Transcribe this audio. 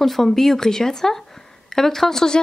Komt van Bio Bridgette. Heb ik trouwens gezegd